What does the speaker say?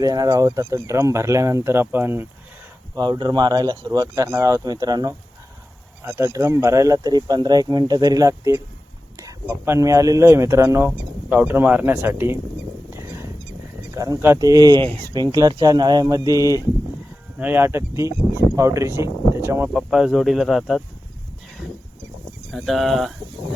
देणार आहोत. आता ड्रम भरल्यानंतर आपण पावडर मारायला सुरुवात करणार आहोत मित्रांनो. आता ड्रम भरायला तरी 15 एक मिनटं तरी लागतील. पप्पां मी आलेलो आहे मित्रांनो पावडर मारण्यासाठी, कारण का ते स्प्रिंकलरच्या नळ्यामध्ये नळी अटकती पावडरीची, त्याच्यामुळे पप्पा जोडीला राहतात. आता.